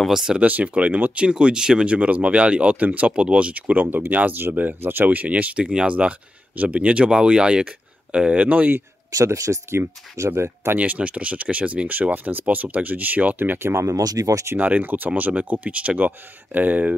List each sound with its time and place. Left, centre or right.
0.1 s speech: centre
0.4 s speech: right
3.8 s speech: right
5.6 s speech: centre
9.2 s speech: right
10.8 s speech: right
13.8 s speech: right
14.6 s speech: right